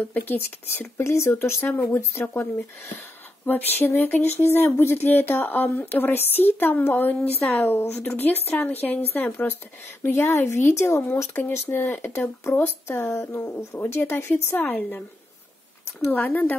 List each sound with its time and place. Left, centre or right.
0.1 s speech: left
3.4 s speech: left
14.6 s speech: centre